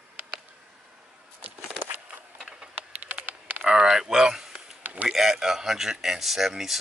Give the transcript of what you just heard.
All right, well, we at 170